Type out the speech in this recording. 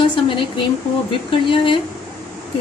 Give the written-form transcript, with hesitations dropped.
सा मैंने क्रीम को व्हिप कर लिया है।